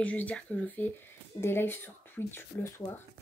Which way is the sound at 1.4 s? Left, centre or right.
Left.